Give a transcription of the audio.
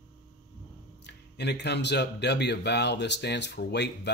And it comes up WVAL. This stands for weight